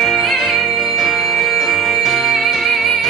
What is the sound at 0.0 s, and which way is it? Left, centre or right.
Music, centre.